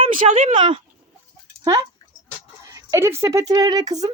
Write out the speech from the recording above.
Bir şey alayım mı? Ha? Elif sepeti ver kızım.